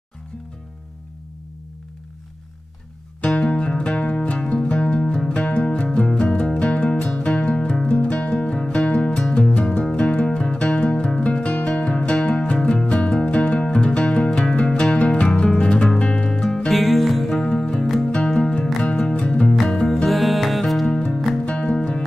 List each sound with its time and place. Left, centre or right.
3.3 s music: centre
16.7 s music: centre
17.3 s music: centre
20.1 s music: centre
20.8 s music: centre